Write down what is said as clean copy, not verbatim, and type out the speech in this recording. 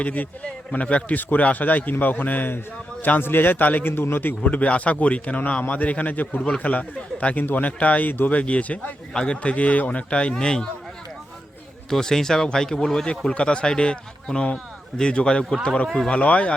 যদি মানে প্র্যাকটিস করে আসা যায় কিংবা ওখানে চান্স নেওয়া যায়, তাহলে কিন্তু উন্নতি ঘটবে আশা করি। কেননা আমাদের এখানে যে ফুটবল খেলা তা কিন্তু অনেকটাই দবে গিয়েছে, আগের থেকে অনেকটাই নেই। তো সেই হিসাবে ভাইকে বলবো যে কলকাতা সাইডে কোনো যদি যোগাযোগ করতে পারো খুবই ভালো হয়।